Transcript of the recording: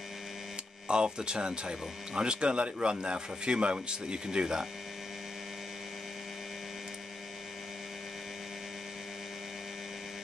of the turntable. I'm just going to let it run now for a few moments so that you can do that.